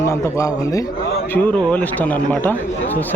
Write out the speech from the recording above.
అంత బాగుంది. Pure Holstein అనమాట. చూసా.